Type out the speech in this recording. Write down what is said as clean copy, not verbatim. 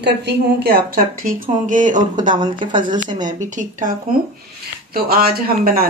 करती हूँ कि आप सब ठीक होंगे और खुदावंद के फजल से मैं भी ठीक ठाक हूँ। तो आज हम बना